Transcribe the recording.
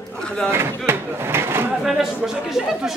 Aql-aɣ, lḥemdullah. Atan aseggas-agi ciṭuḥ,